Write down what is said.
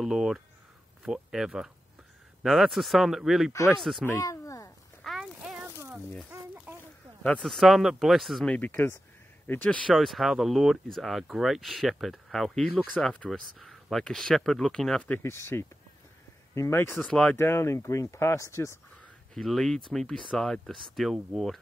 Lord forever. Now that's a psalm that really blesses me. And ever. Yeah. And ever. That's a psalm that blesses me because it just shows how the Lord is our great shepherd, how he looks after us like a shepherd looking after his sheep. He makes us lie down in green pastures. He leads me beside the still water.